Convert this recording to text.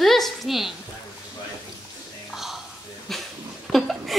This thing.